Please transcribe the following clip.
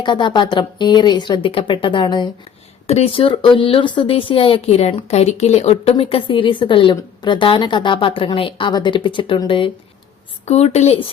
കഥാപാത്രം ഏറെ ശ്രദ്ധിക്കപ്പെട്ടതാണ്. തൃശൂർ ഒല്ലൂർ സ്വദേശിയായ കിരൺ കരിക്കിലെ ഒട്ടുമിക്ക സീരീസുകളിലും പ്രധാന കഥാപാത്രങ്ങളെ അവതരിപ്പിച്ചിട്ടുണ്ട്. സ്കൂട്ടിലെ.